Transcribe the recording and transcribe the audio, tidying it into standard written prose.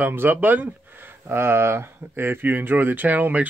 Thumbs up button. If you enjoy the channel, make